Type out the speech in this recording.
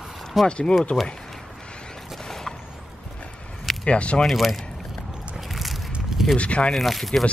Watch, move it the way. Yeah, so anyway, he was kind enough to give us